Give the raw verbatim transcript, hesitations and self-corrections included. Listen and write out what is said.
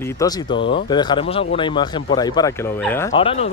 Y todo. Te dejaremos alguna imagen por ahí para que lo veas. Ahora nos